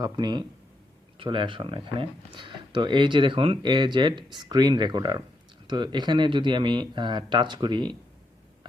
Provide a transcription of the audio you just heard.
আপনি চলে আসুন এখানে। তো এই যে দেখুন AZ screen recorder. তো এখানে যদি আমি টাচ করি।